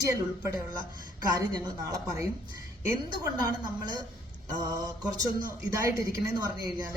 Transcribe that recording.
ഉൾപ്പെടെയുള്ള കാര്യം ഞങ്ങൾ നാളെ പറയും. എന്തുകൊണ്ടാണ് നമ്മൾ കുറച്ചൊന്ന് ഇതായിട്ടിരിക്കണേന്ന് പറഞ്ഞു കഴിഞ്ഞാൽ.